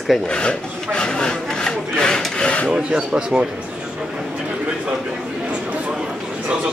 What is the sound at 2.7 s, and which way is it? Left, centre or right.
Speech, centre.